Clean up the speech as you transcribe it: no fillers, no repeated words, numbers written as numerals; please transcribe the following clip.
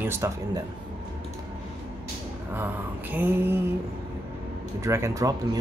New stuff in them. Okay, we drag and drop the